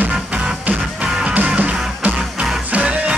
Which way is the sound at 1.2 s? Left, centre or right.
Right.